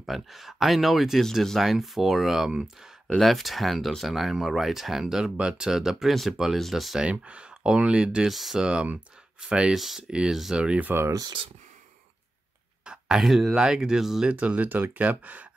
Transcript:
Pen. I know it is designed for left-handers and I'm a right-hander, but the principle is the same, only this face is reversed. I like this little, little cap.